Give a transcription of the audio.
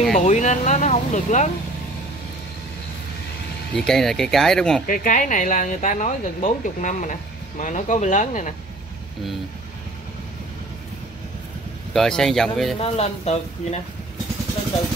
Bụi nên nó không được lớn. Vì cây này là cây cái đúng không? Cây cái này là người ta nói gần 40 năm rồi nè, mà nó có bị lớn này nè. Ừ. Rồi sang vòng nó lên tược gì nè. Lên tược.